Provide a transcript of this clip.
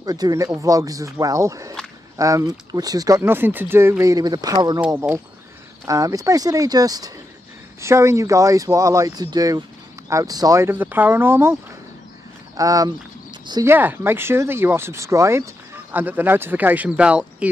Doing little vlogs as well, which has got nothing to do really with the paranormal. It's basically just showing you guys what I like to do outside of the paranormal. So yeah, make sure that you are subscribed and that the notification bell is